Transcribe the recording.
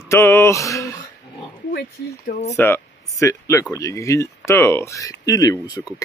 Thor. Où est-il, Thor? Ça, c'est le collier gris Thor. Il est où ce coquin?